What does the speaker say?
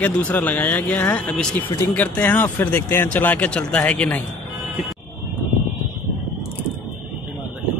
दूसरा लगाया गया है। अब इसकी फिटिंग करते हैं और फिर देखते हैं चला के चलता है कि नहीं।